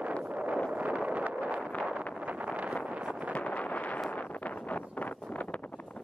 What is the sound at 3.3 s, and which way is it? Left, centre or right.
Wind noise, left.